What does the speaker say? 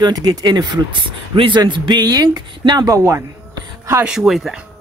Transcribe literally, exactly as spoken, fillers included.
Don't get any fruits. Reasons being, number one, harsh weather.